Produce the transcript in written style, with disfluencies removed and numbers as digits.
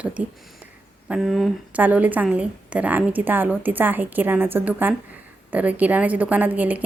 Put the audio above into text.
होती, पण चालवली चांगली. तर आम्ही तिथं आलो. तिचं आहे किराणाचं दुकान. तर किराणाच्या दुकानात गेले की.